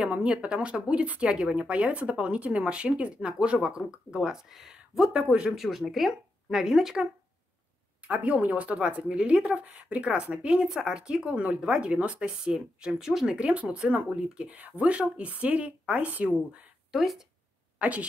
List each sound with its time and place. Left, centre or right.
0.0 s speech: centre
5.6 s speech: centre
8.1 s speech: right; by 13.4 s centre
13.4 s speech: centre
14.5 s speech: right
16.9 s speech: centre
17.7 s a woman's voice: right